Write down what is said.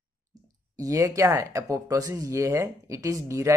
ये क्या है एपोप्टोसिस, ये है it is